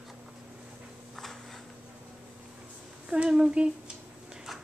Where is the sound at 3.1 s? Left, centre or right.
Centre.